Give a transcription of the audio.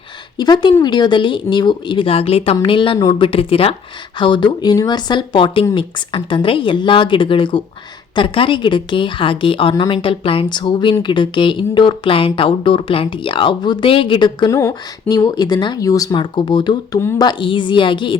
ಇವತ್ತಿನ ವಿಡಿಯೋದಲ್ಲಿ ನೀವು ಈಗಾಗಲೇ ತಮ್ನೆಲ್ಲ ನೋಡಿಬಿಟ್ಟಿರ್ತೀರ. ಹೌದು, universal potting mix ಅಂತಂದರೆ ಎಲ್ಲ ಗಿಡಗಳಿಗೂ, ತರಕಾರಿ ಗಿಡಕ್ಕೆ, ಹಾಗೆ ಆರ್ನಮೆಂಟಲ್ ಪ್ಲ್ಯಾಂಟ್ಸ್, ಹೂವಿನ ಗಿಡಕ್ಕೆ, indoor plant, outdoor plant, ಯಾವುದೇ ಗಿಡಕ್ಕೂ ನೀವು ಇದನ್ನು ಯೂಸ್ ಮಾಡ್ಕೋಬೋದು. ತುಂಬ ಈಸಿಯಾಗಿ.